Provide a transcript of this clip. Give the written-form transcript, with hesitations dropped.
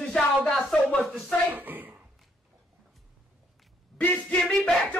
Y'all got so much to say. Bitch, give me back the